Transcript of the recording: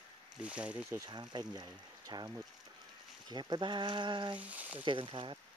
ดีใจได้เจอช้างเต้นใหญ่เช้ามืด โอเคครับบ๊ายบายแล้วเจอกันครับ